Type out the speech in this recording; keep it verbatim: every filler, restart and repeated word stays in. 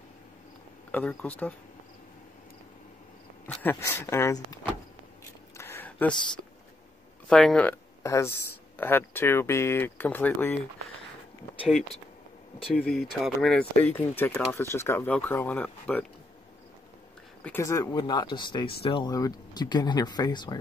Other cool stuff. Anyways, this thing has had to be completely taped to the top. I mean, it's, you can take it off, it's just got Velcro on it, but because it would not just stay still, it would keep getting in your face while you're